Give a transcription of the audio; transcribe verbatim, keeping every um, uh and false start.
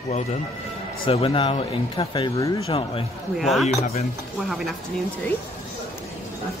Well done. So we're now in Cafe Rouge, aren't we? What We are. are you having? We're having afternoon tea.